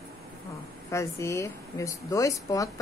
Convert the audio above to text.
Ó, fazer meus dois pontos.